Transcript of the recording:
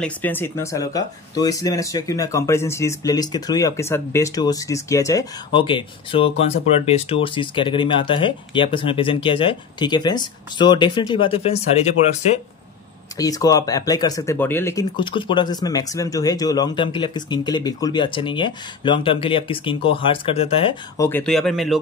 Experience है इतना सालों का, तो इसलिए मैंने सोचा कि ना comparison series playlist के थ्रू ही आपके साथ best to worst series किया जाए। ओके, सो कौन सा product best to worst series category में आता है ये आपके सामने प्रेजेंट किया जाए। ठीक है friends, so definitely बात है फ्रेंड्स, सारे जो प्रोडक्ट्स है इसको आप अप्लाई कर सकते हैं बॉडी, लेकिन कुछ कुछ प्रोडक्ट्स इसमें मैक्सिमम जो है जो लॉन्ग टर्म के लिए आपकी स्किन के लिए बिल्कुल भी अच्छा नहीं है, लॉन्ग टर्म के लिए आपकी स्किन को हार्श कर देता है। ओके, तो यहाँ पर मैं